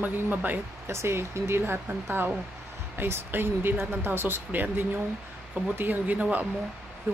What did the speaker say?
Maging mabait kasi hindi lahat ng tao susuklian din yung kabutihang ginawa mo.